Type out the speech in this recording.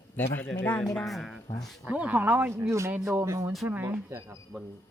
ได้ปะ ไม่ได้ไม่ได้ นู่นของเราอยู่ในโดมนู้นใช่ไหม ใช่ครับบน